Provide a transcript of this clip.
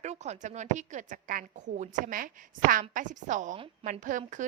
รูปของจำนวนที่เกิดจากการคูณใช่ไหม3ไป12 มันเพิ่มขึ้น